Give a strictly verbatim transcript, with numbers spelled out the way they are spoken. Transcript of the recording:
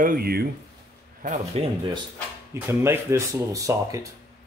Show you how to bend this. You can make this little socket.